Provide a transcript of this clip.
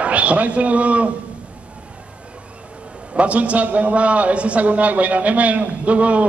Jarraitzen dugu batzuentzat beharbada ez ezagunak, baina hemen dugu.